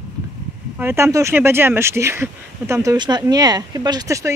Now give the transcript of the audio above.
Ale tam to już nie będziemy szli. Bo tam to już na... Nie, chyba że chcesz, to